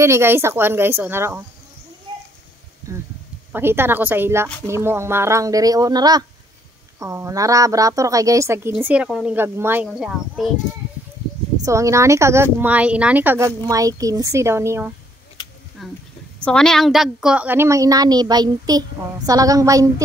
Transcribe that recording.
Ni guys sa kuan guys, oh nara oh. Pakita na ko sa ila nimo ang marang diri oh nara. Oh, nara brator kay guys sa 15 ra kuno ning gagmay kun si ate. So ang inani kagagmay 15 daw ni oh. So kani ang dagko kani mang inani 20. Oh, salagang 20.